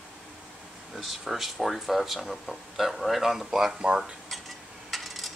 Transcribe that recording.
This first 45, so I'm going to put that right on the black mark.